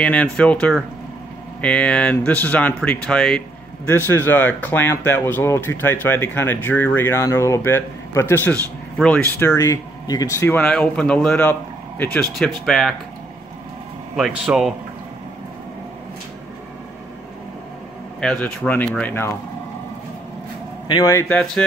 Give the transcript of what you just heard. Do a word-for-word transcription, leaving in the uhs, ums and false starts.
K and N filter, and this is on pretty tight. This is a clamp that was a little too tight, so I had to kind of jury rig it on there a little bit. But this is really sturdy. You can see when I open the lid up, it just tips back like so as it's running right now. Anyway, that's it.